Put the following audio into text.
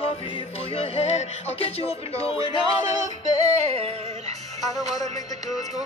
Coffee for your head, I'll get you up and going out of bed. I know how to make the girls go.